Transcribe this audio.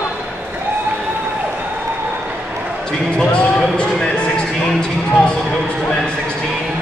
Team Tulsa coach to mat 16. Team Tulsa coach to mat 16.